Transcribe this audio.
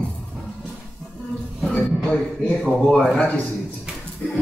Keby tvojich hriechov bolo aj na 1000.